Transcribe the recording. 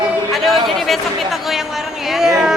Aduh, jadi besok kita goyang bareng ya. Iya.